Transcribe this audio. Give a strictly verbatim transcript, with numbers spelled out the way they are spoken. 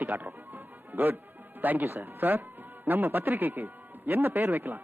காட்டுறோம். Good. Thank you sir. Sir, நம்ம பத்திரிகைக்கு என்ன பேர் வைக்கலாம்?